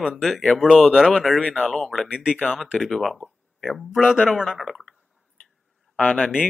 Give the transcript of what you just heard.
வந்து எவ்வளோ தடவை நழுவினாலும் உங்களை நிந்திக்காம திருப்பி வாங்கும். எவ்வளோ தடவை வேணா நடக்கட்டும். ஆனா நீங்க